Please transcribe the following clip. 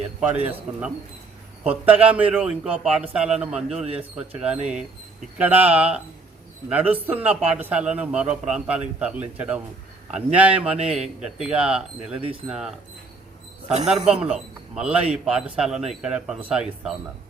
ఏర్పాటు చేసుకున్నాం. కొత్తగా మీరు ఇంకో పాఠశాలను మంజూరు చేసుకోవచ్చు, కానీ ఇక్కడ నడుస్తున్న పాఠశాలను మరో ప్రాంతానికి తరలించడం అన్యాయమని గట్టిగా నిలదీసిన సందర్భంలో మళ్ళా ఈ పాఠశాలను ఇక్కడే కొనసాగిస్తూ ఉన్నారు.